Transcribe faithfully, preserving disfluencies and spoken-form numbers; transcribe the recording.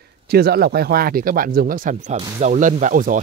Chưa rõ lộc hay hoa thì các bạn dùng các sản phẩm dầu lân và ôi rồi.